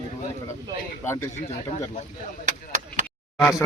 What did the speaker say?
ఈరోజు ఇక్కడ ప్లాంటేషన్ చేయడం జరుగుతుంది.